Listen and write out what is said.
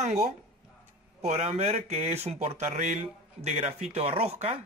Mango, podrán ver que es un portarriel de grafito a rosca.